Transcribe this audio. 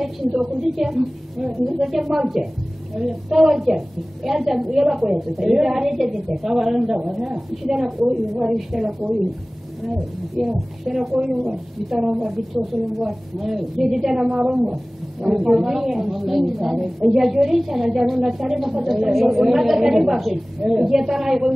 İçinde okundu ki, burada mal gel. Evet. Davar gel. Elden yola koyacak. İdare edecek. Davarın da var ha. İki tane koyun var, üç tane koyun. Evet. Ya, üç tane koyun var. Bir tane var, bir tosunum var. Evet. Yedi tane malım var. Yani gördün ya. Ya görürsen, acaba onlar seni bakacak, onlar da seni bakıyor. Evet. Ya danayı.